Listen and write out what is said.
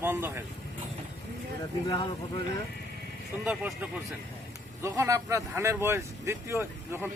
বন্ধ হয়ে যায়। সুন্দর প্রশ্ন করছেন। যখন আপনার ধানের বয়স দ্বিতীয় যখন।